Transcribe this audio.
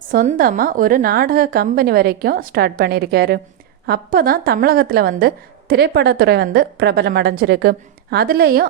சொந்தமாக ஒரு நாடக கம்பெனி வரைக்கும் ஸ்டார்ட் பண்ணியிருக்காரு. அப்போ தான் தமிழகத்தில் வந்து திரைப்படத்துறை வந்து பிரபலம் அடைஞ்சிருக்கு. அதுலேயும்.